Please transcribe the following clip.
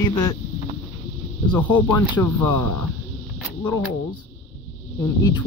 That there's a whole bunch of little holes in each